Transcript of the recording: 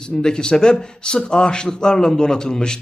sebep sık ağaçlıklarla donatılmış.